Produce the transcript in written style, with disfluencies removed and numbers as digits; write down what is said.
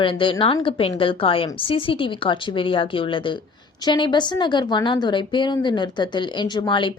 விழுந்து 4 பெண்கள் காயம். சிசிடிவி காட்சி வெளியாகியுள்ளது. சென்னை பெசன்ட் நகர் வண்ணாந்துறை பேருந்து நிறுத்தத்தில் இன்று மாலை.